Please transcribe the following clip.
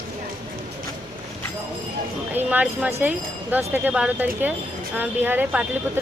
এই মার্চ মাসেই 10 থেকে 12 তারিখে বিহারে পাটলিপুত্র।